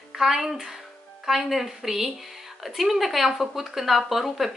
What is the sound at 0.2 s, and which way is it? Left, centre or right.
A woman's voice, centre.